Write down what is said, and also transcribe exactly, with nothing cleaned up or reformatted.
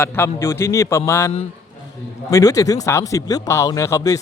ธรรมอยู่ที่นี่ประมาณ ไม่รู้จะถึง สามสิบ หรือเปล่านะครับด้วย